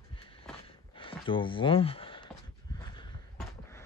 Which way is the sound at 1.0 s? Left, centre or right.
Centre.